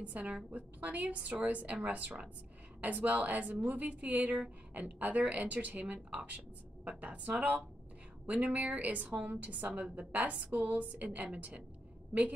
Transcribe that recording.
Center with plenty of stores and restaurants, as well as a movie theater and other entertainment options. But that's not all. Windermere is home to some of the best schools in Edmonton, making